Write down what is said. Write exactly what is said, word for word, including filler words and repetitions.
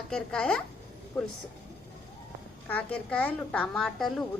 కాకరకాయ పులుసు. కాకరకాయలు, టమాటాలు.